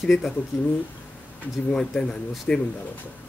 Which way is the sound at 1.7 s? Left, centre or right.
Centre.